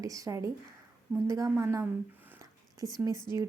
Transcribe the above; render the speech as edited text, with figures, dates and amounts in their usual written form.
Dish ready. ముందుగా మనం కిస్మిస్, జీడి.